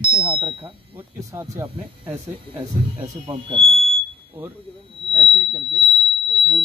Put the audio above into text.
ऐसे हाथ रखा और इस हाथ से आपने ऐसे ऐसे ऐसे पंप करना है और ऐसे करके।